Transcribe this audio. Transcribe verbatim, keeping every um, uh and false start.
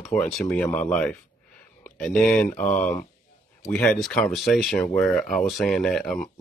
Important to me in my life. And then um, we had this conversation where I was saying that um,